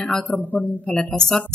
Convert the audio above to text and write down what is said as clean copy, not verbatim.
ឲ្យក្រុមហ៊ុនផលិតឱសថ។